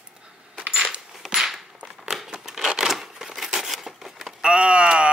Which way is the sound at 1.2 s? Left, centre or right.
Centre.